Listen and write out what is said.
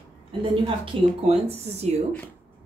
And then you have King of Coins. This is you.